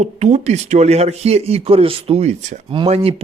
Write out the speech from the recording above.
Тупістю олігархія і користується, маніпулює.